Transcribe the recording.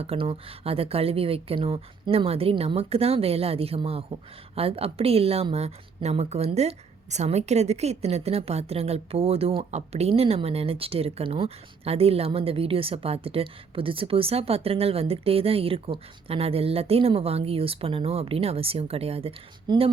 பார்க்கணும், அதை கழுவி வைக்கணும். இந்த மாதிரி நமக்கு தான் வேலை அதிகமாகும். அது அப்படி இல்லாமல் நமக்கு வந்து சமைக்கிறதுக்கு இத்தனை இத்தனை பாத்திரங்கள் போதும் அப்படின்னு நம்ம நினச்சிட்டு இருக்கணும். அது இல்லாமல் அந்த வீடியோஸை பார்த்துட்டு புதுசு புதுசாக பாத்திரங்கள் வந்துக்கிட்டே தான் இருக்கும். ஆனால் அது எல்லாத்தையும் நம்ம வாங்கி யூஸ் பண்ணணும் அப்படின்னு அவசியம் கிடையாது. இந்த.